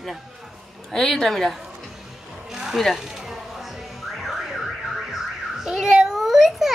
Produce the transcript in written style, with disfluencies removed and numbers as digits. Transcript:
Mira. Ahí hay otra, mira. Mira. Y le gusta.